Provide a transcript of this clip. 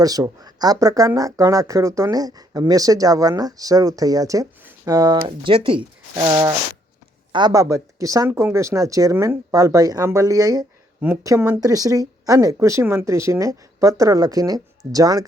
કરશો. આ પ્રકારના ઘણા ખેડૂતોને મેસેજ આવવાના શરૂ થયા છે. જેથી આ બાબત કિસાન કોંગ્રેસના ચેરમેન પાલભાઈ આંબલિયાએ મુખ્યમંત્રીશ્રી અને કૃષિમંત્રીશ્રીને પત્ર લખીને જાણ.